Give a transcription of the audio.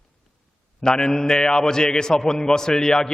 나는 내 아버지에게서 본 것을 이야기.